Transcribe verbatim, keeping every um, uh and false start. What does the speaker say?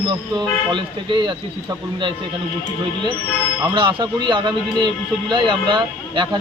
সমস্ত কলেজ থেকে আজকে শিক্ষাকর্মীরা এসে এখানে উপস্থিত হয়েছিলেন। আমরা আশা করি আগামী দিনে একুশে জুলাই আমরা এক।